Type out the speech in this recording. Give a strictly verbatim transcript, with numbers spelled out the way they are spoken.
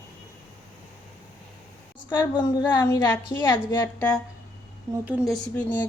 নমস্কার বন্ধুরা, আমি রাখি। আজকে একটা নতুন রেসিপি নিয়ে।